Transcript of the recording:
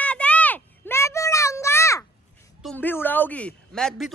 दे, मैं भी उड़ाऊंगा। तुम भी उड़ाओगी, मैं भी।